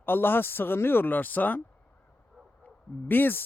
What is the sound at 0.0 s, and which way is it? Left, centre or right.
Speech, left.